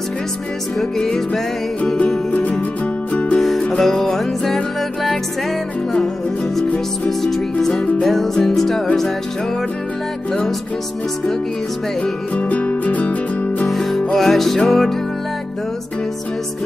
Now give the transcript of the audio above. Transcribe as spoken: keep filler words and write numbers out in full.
Christmas cookies, babe. The ones that look like Santa Claus, Christmas trees and bells and stars. I sure do like those Christmas cookies, babe. Oh, I sure do like those Christmas cookies.